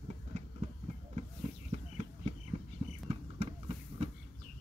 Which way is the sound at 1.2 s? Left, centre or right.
Right.